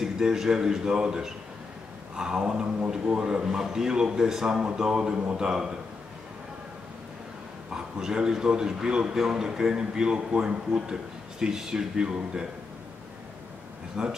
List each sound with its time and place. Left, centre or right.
0.0 s a man's voice: centre
7.7 s a man's voice: centre
14.0 s a man's voice: centre